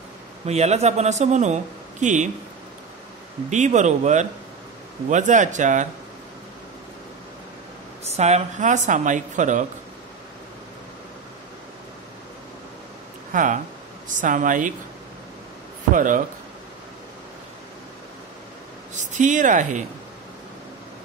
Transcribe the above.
मग यालाच आपण असं म्हणू की डी बरोबर वजा 4 हा सामायिक फरक, हा सामायिक फरक स्थिर आहे.